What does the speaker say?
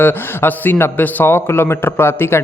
80, 90, 100 kilometre प्रति।